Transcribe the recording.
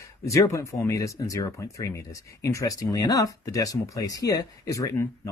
0.4 meters and 0.3 meters. Interestingly enough, the decimal place here is written not